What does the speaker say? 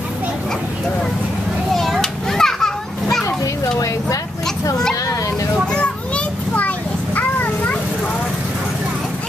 Jeans go exactly till 9 to open.